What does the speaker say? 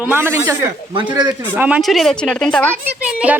మామ దించేస్తా. మంచూరియా తెచ్చిన. మంచూరియా తెచ్చినాడు, తింటావా?